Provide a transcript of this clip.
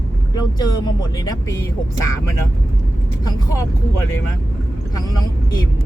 เราเจอมาหมดเลยนะปี63อะเนาะ ทั้งครอบครัวเลยมะทั้งน้องอิ่ม